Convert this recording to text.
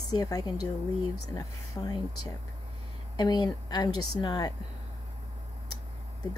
See if I can do the leaves in a fine tip. I mean, I'm just not the